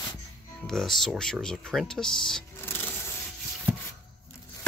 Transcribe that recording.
The Sorcerer's Apprentice.